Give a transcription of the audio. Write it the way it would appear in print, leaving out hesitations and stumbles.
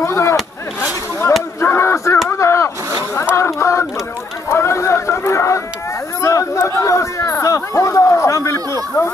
هنا والجلوس هنا أرضا علينا جميعا أن نجلس هنا.